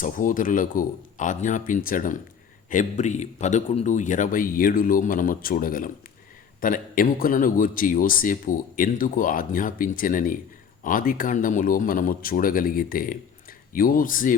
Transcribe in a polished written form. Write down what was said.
సహోదరులకు ఆజ్ఞాపించడం హెబ్రీ 11:27లో మనము చూడగలం. తన ఎముకలను గూర్చి యోసేపు ఎందుకు ఆజ్ఞాపించెనని ఆదికాండములో మనము చూడగలిగితే, యోసేపు.